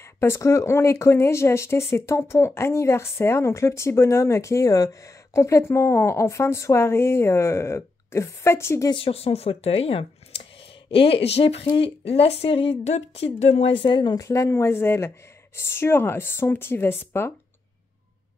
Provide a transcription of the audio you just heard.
Parce qu'on les connaît, j'ai acheté ces tampons anniversaires. Donc le petit bonhomme qui est complètement en fin de soirée, fatigué sur son fauteuil. Et j'ai pris la série de petites demoiselles, donc la demoiselle sur son petit Vespa.